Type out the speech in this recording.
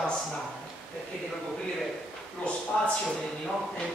Massimale, perché deve coprire lo spazio delle minotte.